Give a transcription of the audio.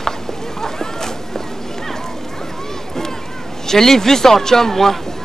Je l'ai vu son chum, moi.